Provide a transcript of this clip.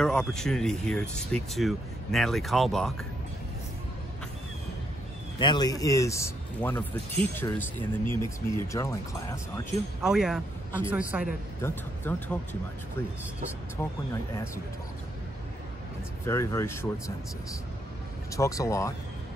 Opportunity here to speak to Natalie Kalbach. Natalie is one of the teachers in the new mixed media journaling class, aren't you? Oh yeah, I'm so excited. Don't talk too much, please. Just talk when I ask you to talk. It's very, very short sentences. It talks a lot.